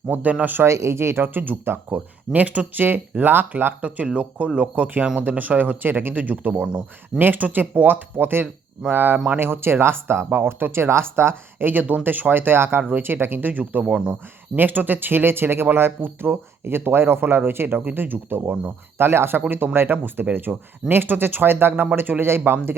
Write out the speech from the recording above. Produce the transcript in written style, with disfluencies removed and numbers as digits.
মধ্যন্যশয়, এই যে এটা হচ্ছে যুক্তাক্ষর। নেক্সট হচ্ছে লাখ, লাখটা হচ্ছে লক্ষ, লক্ষ ক্ষয় মধ্যন্যশয় হচ্ছে, এটা কিন্তু যুক্তবর্ণ। নেক্সট হচ্ছে পথ, পথের মানে হচ্ছে রাস্তা বা অর্থ হচ্ছে রাস্তা, এই যে দন্তে শয়তয় আকার রয়েছে, এটা কিন্তু যুক্তবর্ণ। নেক্সট হচ্ছে ছেলে, ছেলেকে বলা হয় পুত্র, এই যে তয়ের রফলা রয়েছে, এটাও কিন্তু যুক্তবর্ণ। তাহলে আশা করি তোমরা এটা বুঝতে পেরেছো। নেক্সট হচ্ছে ছয়ের দাগ নাম্বারে চলে যাই, বাম দিকে।